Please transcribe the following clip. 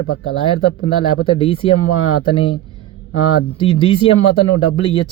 పక్క లాయర్ తప్పు ఉందా, లేకపోతే డీసీఎం అతను డబ్బులు ఇయ్యచ్చు.